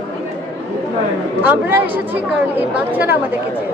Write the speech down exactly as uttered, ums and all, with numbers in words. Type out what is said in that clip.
আমরা এসেছি কারণ এই বাচ্চারা আমাদেরকে চেয়েছে।